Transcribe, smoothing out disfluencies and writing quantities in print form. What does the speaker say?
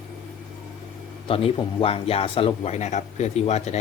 ตอนนี้ผมวางยาสลบไว้นะครับ เพื่อที่ว่าจะได้